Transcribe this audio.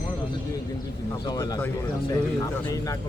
সময় লাগবে। আপনি না।